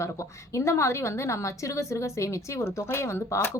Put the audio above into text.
இருக்கும். இந்த மாதிரி வந்து நம்ம சிறுக சிறுக சேமித்து ஒரு தொகையை வந்து பார்க்கும்.